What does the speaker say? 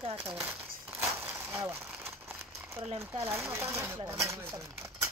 T'a ta wa? Awa, problème t'a la, ale ma ko an ka fila d'a ma 30.